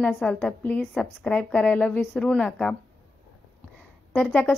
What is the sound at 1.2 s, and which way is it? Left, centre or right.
A woman's voice, left.